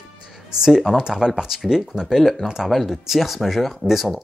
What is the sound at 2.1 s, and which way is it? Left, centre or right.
Speech, centre.